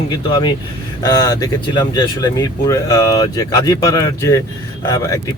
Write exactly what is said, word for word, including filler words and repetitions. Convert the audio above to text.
কিন্তু আমি দেখেছিলাম যে আসলে মিরপুর যে কাজীপাড়ার যে একটি।